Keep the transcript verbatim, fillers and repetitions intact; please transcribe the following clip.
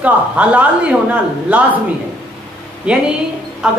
का हलाली होना लाजमी है। यानी अगर।